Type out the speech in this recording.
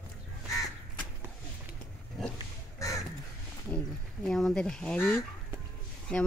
এই যে এই আমাদের হ্যারি।